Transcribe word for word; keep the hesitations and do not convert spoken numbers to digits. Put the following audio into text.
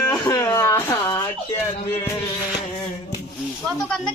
কত কান্দা।